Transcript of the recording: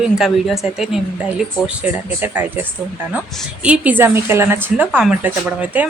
ఇంకా వీడియోస్ అయితే నేను డైలీ పోస్ట్ చేయడానికి అయితే ట్రై చేస్తూ ఉంటాను. ఈ పిజ్జా మీకు ఎలా నచ్చిందో కామెంట్లో చెప్పడం అయితే.